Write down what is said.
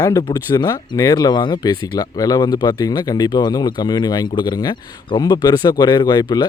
Land பிடிச்சதுன்னா நேரில் வாங்க, பேசிக்கலாம். விலை வந்து பார்த்தீங்கன்னா கண்டிப்பாக வந்து உங்களுக்கு கம்மி பண்ணி வாங்கி கொடுக்குறேங்க. ரொம்ப பெருசாக குறையிறதுக்கு வாய்ப்பு இல்லை.